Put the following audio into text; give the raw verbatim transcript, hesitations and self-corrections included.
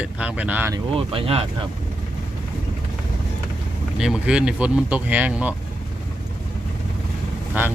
ทางไปนานี่โอ้ยไปยากครับ นี่เมื่อคืนนี่ฝนมันตกแห้งเนาะ ทาง